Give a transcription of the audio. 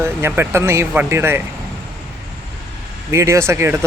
ഞാൻ പെട്ടെന്ന് ഈ വണ്ടിയുടെ വീഡിയോസൊക്കെ എടുത്ത്.